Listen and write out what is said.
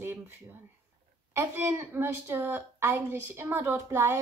Leben führen. Evelyn möchte eigentlich immer dort bleiben.